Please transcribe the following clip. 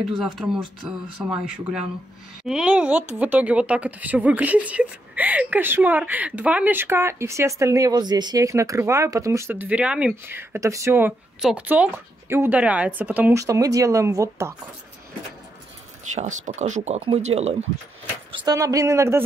Иду завтра, может, сама еще гляну. Ну вот, в итоге вот так это все выглядит. Кошмар. Два мешка и все остальные вот здесь. Я их накрываю, потому что дверями это все цок-цок и ударяется, потому что мы делаем вот так. Сейчас покажу, как мы делаем. Просто она, блин, иногда